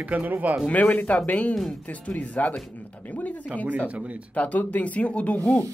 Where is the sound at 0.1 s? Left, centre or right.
Right.